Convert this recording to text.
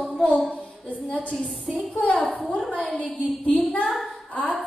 Молк. Значи, секоја форма е легитимна.